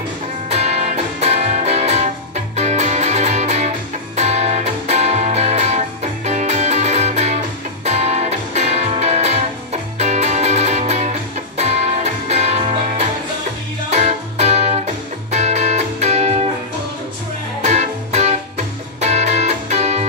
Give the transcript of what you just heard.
The boys are needle. I pull the track.